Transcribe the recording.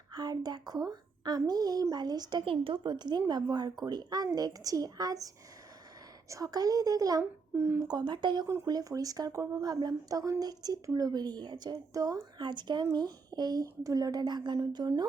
আর দেখো, আমি এই বালিশটা কিন্তু প্রতিদিন ব্যবহার করি। আর দেখছি আজ সকালেই দেখলাম কভারটা যখন খুলে পরিষ্কার করব ভাবলাম, তখন দেখছি তুলো বেরিয়ে গেছে। তো আজকে আমি এই তুলোটা ঢাকানোর জন্য।